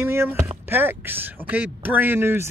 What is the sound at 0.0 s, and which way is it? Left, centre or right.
Speech, right.